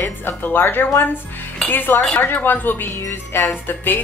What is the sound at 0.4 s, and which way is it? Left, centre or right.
Speech, left.